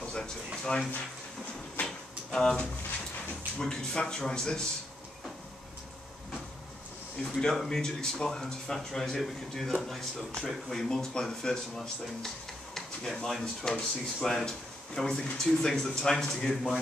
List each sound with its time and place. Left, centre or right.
0.0 s a sound: centre
2.3 s speech: centre
7.3 s a man's voice: centre